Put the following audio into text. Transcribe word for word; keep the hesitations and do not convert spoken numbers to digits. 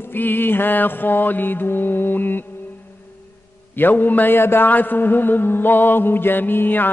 فيها خالدون. يوم يبعثهم الله جميعا.